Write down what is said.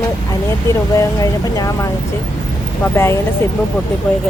അനിയത്തിയുടെ ഉപയോഗം കഴിഞ്ഞപ്പോൾ ഞാൻ വാങ്ങിച്ച്. അപ്പോൾ ബാഗിന്റെ സിബ് പൊട്ടിപ്പോയി.